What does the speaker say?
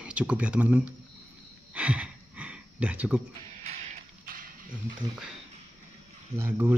Cukup ya teman-teman. Udah cukup untuk lagu.